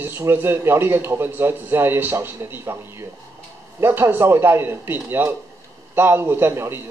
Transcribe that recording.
实除了这苗栗跟头份之外，只剩下一些小型的地方医院。你要看稍微大一点的病，大家如果在苗栗。